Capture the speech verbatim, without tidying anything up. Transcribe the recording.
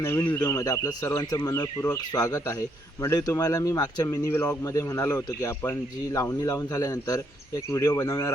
नवीन व्हिडिओमध्ये आपलं सर्वांचं मनपूर्वक स्वागत आहे. म्हणजे तुम्हाला मी मागच्या मिनी व्लॉगमध्ये म्हणालो होतो की आपण जी लावणी लावून झाल्यानंतर एक व्हिडिओ बनवणार.